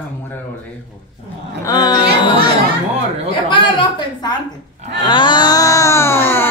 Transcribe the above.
Amor a lo lejos. Ah. Amor, es para los pensantes. Ah.